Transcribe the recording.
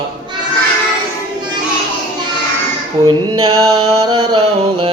Punnara.